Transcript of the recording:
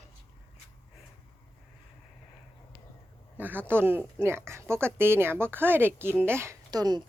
นะคะต้นเนี่ยปกติเนี่ยบ่เคยได้กินเด้ต้น